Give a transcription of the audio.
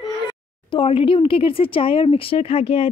तो ऑलरेडी उनके घर से चाय और मिक्सचर खा के आए।